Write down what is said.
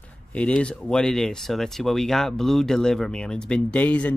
It is what it is. So let's see what we got. Blue Deliver, man. It's been days and